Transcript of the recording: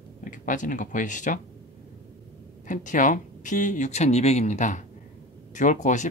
이렇게 빠지는 거 보이시죠? 펜티엄 P6200입니다. 듀얼코어.